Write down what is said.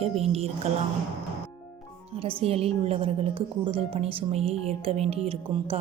வேண்டியிருக்கலாம். அரசியலில் உள்ளவர்களுக்கு கூடுதல் பணி சுமையை ஏற்க வேண்டி இருக்கும்.